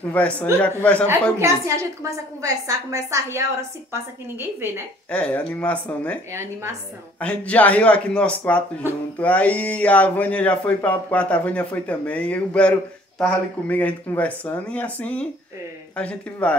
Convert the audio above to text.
Conversando, já conversando foi muito. É porque Assim a gente começa a conversar, começa a rir, a hora se passa que ninguém vê, né? É, animação, né? É animação. A gente já riu aqui nós quatro juntos. Aí a Vânia já foi para o quarto, a Vânia foi também. E o Bero tava ali comigo, a gente conversando, e assim a gente vai.